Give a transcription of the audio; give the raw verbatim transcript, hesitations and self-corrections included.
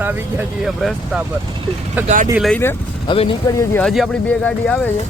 આવી ગયા છીએ રસ્તા પર ગાડી લઈને. હવે નીકળીએ છીએ. હજી આપણી બે ગાડી આવે છે.